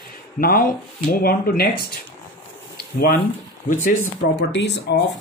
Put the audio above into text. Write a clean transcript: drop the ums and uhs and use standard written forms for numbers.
Now move on to next one, which is properties of